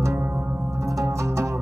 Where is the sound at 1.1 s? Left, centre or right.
Right.